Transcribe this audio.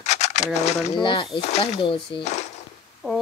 Cargador al 2. La Spas 12.